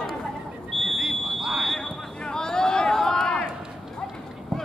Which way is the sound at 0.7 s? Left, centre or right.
Centre.